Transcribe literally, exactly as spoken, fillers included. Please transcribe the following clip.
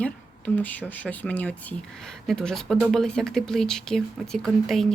Тому що щось мені оці не дуже сподобались, як теплички, оці контейнери.